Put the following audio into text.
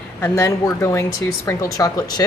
And then we're going to sprinkle chocolate chips.